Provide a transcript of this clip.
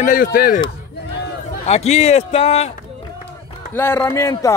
De ustedes. Aquí está la herramienta.